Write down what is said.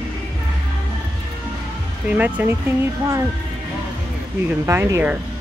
Pretty much anything you'd want, you can find here.